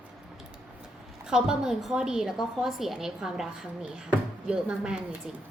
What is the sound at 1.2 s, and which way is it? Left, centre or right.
A woman's voice, centre.